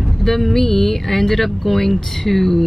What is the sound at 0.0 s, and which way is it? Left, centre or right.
Speech, centre.